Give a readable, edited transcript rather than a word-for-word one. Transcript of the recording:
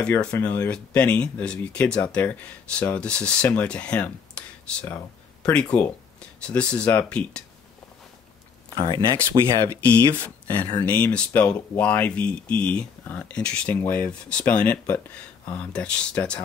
Of you are familiar with Benny, those of you kids out there, so this is similar to him. So, pretty cool. So this is Pete. Alright, next we have Yve, and her name is spelled Y-V-E. Interesting way of spelling it, but that's how